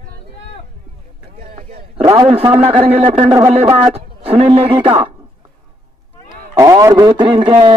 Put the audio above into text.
राहुल सामना करेंगे left hander बल्लेबाज सुनील नेगी का और बेहतरीन गेंद।